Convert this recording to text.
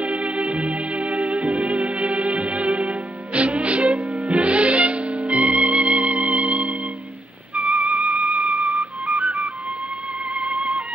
(no speech)